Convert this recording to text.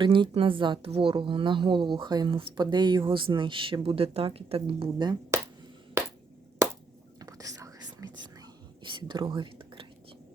Верніть назад ворогу на голову, хай йому впаде і його знищить. Буде так і так буде. Буде захист міцний і всі дороги відкриті.